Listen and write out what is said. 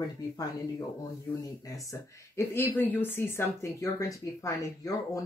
Going to be finding your own uniqueness. If even you see something, you're going to be finding your own.